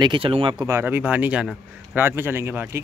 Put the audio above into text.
लेके चलूँगा आपको बाहर, अभी बाहर नहीं जाना, रात में चलेंगे बाहर, ठीक।